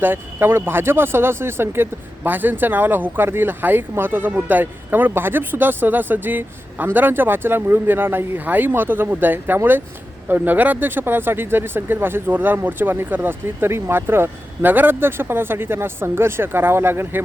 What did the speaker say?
आहे. त्यामुळे भाजपा सहजासहजी संकेत भाषेंच्या नावाला होकार देईल, हा एक महत्त्वाचा मुद्दा आहे. त्यामुळे भाजपसुद्धा सहजासहजी आमदारांच्या भाचेला मिळवून देणार नाही, हाही महत्त्वाचा मुद्दा आहे. त्यामुळे नगराध्यक्षपदासाठी जरी संकेत भाषे जोरदार मोर्चेबांधणी करत असली तरी मात्र नगराध्यक्षपदासाठी त्यांना संघर्ष करावा लागेल हे.